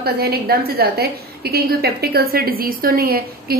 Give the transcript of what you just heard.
आपका जहन एकदम से जाता है कि कहीं कोई peptic ulcer disease तो नहीं है, कहीं।